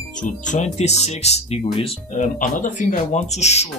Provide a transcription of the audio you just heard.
to 26 degrees. Another thing I want to show